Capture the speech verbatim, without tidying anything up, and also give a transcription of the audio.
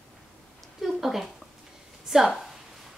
Okay, so.